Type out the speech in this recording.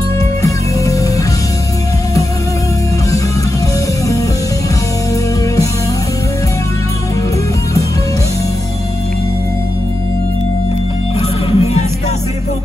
Miestäsi.